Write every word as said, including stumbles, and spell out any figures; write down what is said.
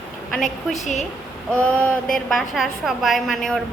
অনেক খুশি। ওদের বাসার সবাই, মানে ওর।